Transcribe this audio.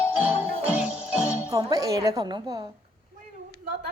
ของป้าเอหรือของน้องพอ ไม่รู้รถ